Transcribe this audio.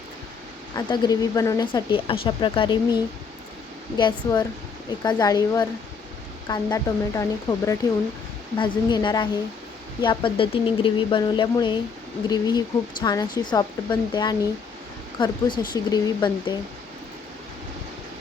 आता ग्रेव्ही बनवण्यासाठी अशा प्रकारे मी गॅसवर एका जाळीवर कांदा, टोमॅटो आणि खोबरं ठेवून भाजून घेणार आहे. या पद्धतीने ग्रेव्ही बनवल्यामुळे ग्रेव्ही ही खूप छान अशी सॉफ्ट बनते आणि खरपूस अशी ग्रेव्ही बनते.